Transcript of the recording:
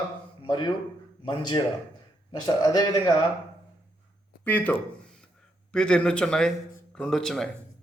మరియు మంజీరా. నెక్స్ట్ అదేవిధంగా పీతో ఎన్ని వచ్చున్నాయి? 2 వచ్చినాయి.